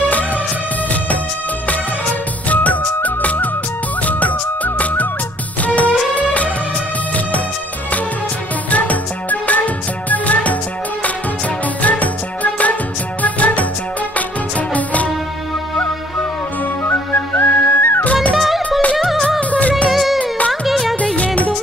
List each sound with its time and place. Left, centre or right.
2.5 s music: left
8.6 s music: left
11.8 s music: left
13.2 s music: left
14.7 s music: left
16.8 s music: left
18.4 s music: centre